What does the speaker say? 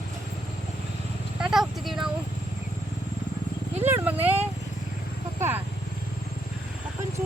ಟಾಟಾ ಹೋಗ್ತಿದೀವಿ ನಾವು. ಇಲ್ಲ ನೋಡು ಮಗನೇ, ಪಪ್ಪ. ಪಪ್ಪನ್.